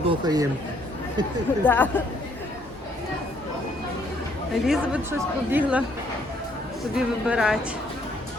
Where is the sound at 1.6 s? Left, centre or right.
Centre.